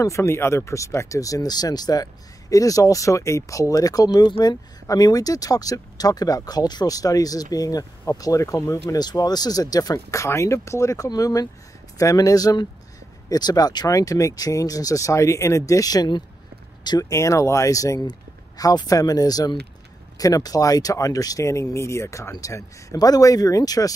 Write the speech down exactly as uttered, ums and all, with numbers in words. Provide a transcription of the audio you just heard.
From the other perspectives in the sense that it is also a political movement. I mean, we did talk to, talk about cultural studies as being a, a political movement as well. This is a different kind of political movement, feminism. It's about trying to make change in society in addition to analyzing how feminism can apply to understanding media content. And by the way, if you're interested